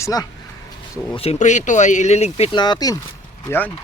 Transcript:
Na. So siyempre ito ay ililigpit natin. Yan.